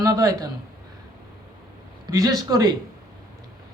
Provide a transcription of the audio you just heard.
না তো আইতানো। বিশেষ করে।